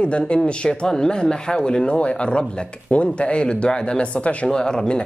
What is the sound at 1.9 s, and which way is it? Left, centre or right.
Speech, left.